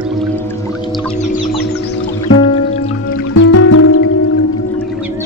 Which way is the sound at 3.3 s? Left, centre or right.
Left.